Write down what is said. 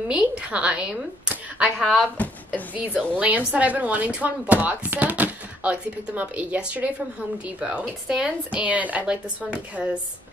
Meantime, I have these lamps that I've been wanting to unbox. Alexi picked them up yesterday from Home Depot. It stands, and I like this one because